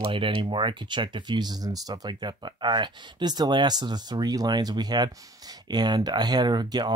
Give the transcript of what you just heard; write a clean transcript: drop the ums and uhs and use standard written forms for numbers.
Light anymore. I could check the fuses and stuff like that, but this is the last of the three lines we had, and I had to get